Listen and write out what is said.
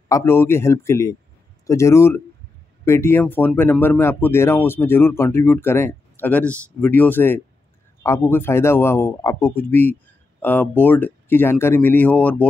आप लोगों की हेल्प के लिए। तो ज़रूर Paytm PhonePe number मैं आपको दे रहा हूँ, उसमें ज़रूर कंट्रीब्यूट करें। अगर इस वीडियो से आपको कोई फ़ायदा हुआ हो, आपको कुछ भी बोर्ड की जानकारी मिली हो और बोर्ड।